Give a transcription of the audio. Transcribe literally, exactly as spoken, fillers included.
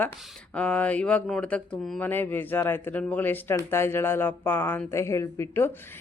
ಇವಾಗ ನೋಡಿದಾಗ ತುಂಬಾ ಬೇಜಾರಾಯಿತು, ನನ್ನ ಮಗಳು ಎಷ್ಟು ಅಳ್ತಾ ಇದ್ದಾಳಲ್ಲಪ್ಪ ಅಂತ ಹೇಳಿಬಿಟ್ಟು.